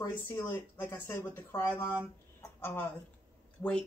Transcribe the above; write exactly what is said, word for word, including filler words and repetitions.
Spray seal it, like I said, with the Krylon. Uh, wait.